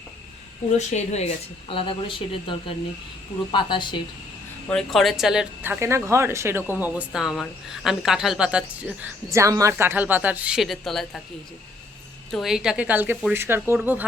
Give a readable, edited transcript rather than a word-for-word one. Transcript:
পুরো শেড হয়ে গেছে, আলাদা করে শেডের দরকার নেই, পুরো পাতা শেড, মানে খড়ের চালের থাকে না ঘর, সেরকম অবস্থা আমার। আমি কাঁঠাল পাতার জাম আর কাঁঠাল পাতার শেডের তলায় থাকি এই যে। তো এইটাকে কালকে পরিষ্কার করব।